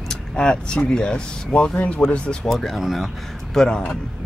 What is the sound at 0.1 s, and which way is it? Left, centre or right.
Speech, centre.